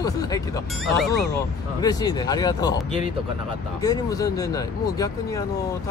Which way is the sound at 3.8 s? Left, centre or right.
Centre.